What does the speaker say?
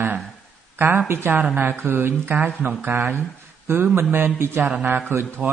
ការពិចារណាឃើញកាយក្នុងកាយ គឺមិនមែនពិចារណាឃើញធម៌។